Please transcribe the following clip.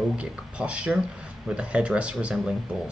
Yogic posture with a headdress resembling bull.